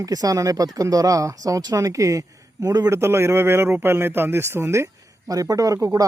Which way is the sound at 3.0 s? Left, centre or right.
Right.